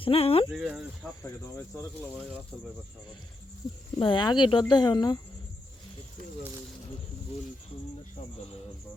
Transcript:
না এখন। সাপ থাকে তোমার চড়া করলাম, অনেক রাসেল ভাইপার সাপ আছে। ভাই, আগে ডর দেখাও না। সাবধানে।